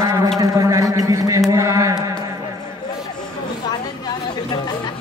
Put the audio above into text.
Versus Banjari के बीच में हो रहा है।